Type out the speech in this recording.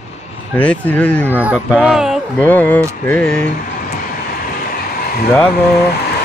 Reci ljudima pa pa. Bok. Bok, ej. Zdravo.